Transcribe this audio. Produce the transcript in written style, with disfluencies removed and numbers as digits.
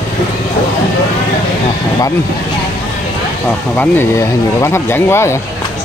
Bánh. Bánh thì nhiều cái bánh hấp dẫn quá vậy.